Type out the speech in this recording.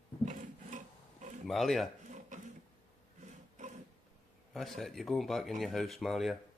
Malia. That's it, you're going back in your house, Malia.